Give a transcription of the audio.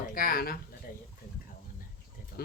กล้าเนาะ แล้วได้เห็ดเผิ้งขาวนะ แต่ก็